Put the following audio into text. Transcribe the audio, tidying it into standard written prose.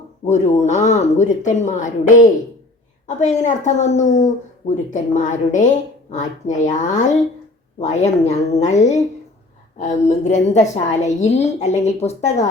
ഗുരുണാം ഗുരുക്കന്മാരുടെ. അപ്പോൾ എങ്ങനെ അർത്ഥം വന്നു? ഗുരുക്കന്മാരുടെ ആജ്ഞയാൽ വയം ഞങ്ങൾ ഗ്രന്ഥശാലയിൽ അല്ലെങ്കിൽ.